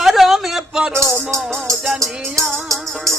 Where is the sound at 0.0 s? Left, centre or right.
Centre.